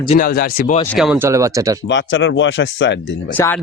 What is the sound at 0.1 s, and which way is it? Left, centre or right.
Speech, left.